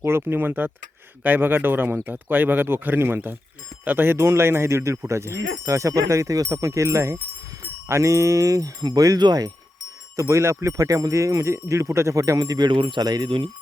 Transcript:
कोळपणी म्हणतात, काही भागात डवरा म्हणतात, काही भागात वखरणी म्हणतात. तर आता हे दोन लाईन आहे 1.5-1.5 फुटाचे. तर अशा प्रकारे इथे व्यवस्थापन केलेलं आहे. आणि बैल जो आहे तर बैल आपले फट्यामध्ये म्हणजे 1.5 फुटाच्या फट्यामध्ये बेडवरून चालायले दोन्ही.